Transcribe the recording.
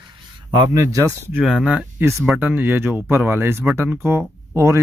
आपने जस्ट जो है ना इस बटन, ये जो ऊपर वाला इस बटन को और।